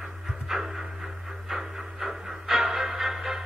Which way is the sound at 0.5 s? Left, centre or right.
Centre.